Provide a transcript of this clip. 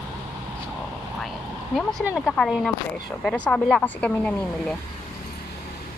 So, ayun. Hindi naman sila nagkakalayo ng presyo. Pero sa kabila kasi kami namimili.